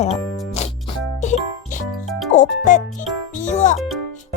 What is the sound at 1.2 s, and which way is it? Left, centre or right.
Music, left.